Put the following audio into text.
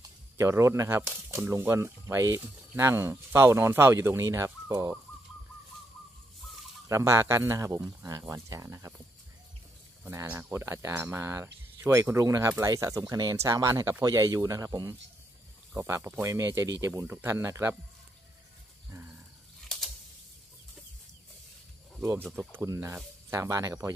จอดรถนะครับ คุณลุงก็ไว้นั่งเฝ้านอนเฝ้าอยู่ตรงนี้นะครับ ก็ ลำบากกันนะครับผมควานช้างนะครับผม ในอนาคตอาจจะมาช่วยคุณลุงนะครับไลฟ์สะสมคะแนนสร้างบ้านให้กับพ่อใหญ่อยู่นะครับ ผม ก็ฝากพ่อแม่ใจดีใจบุญทุกท่านนะครับ ร่วมสมทบทุนนะครับ สร้างบ้านให้กับพ่อ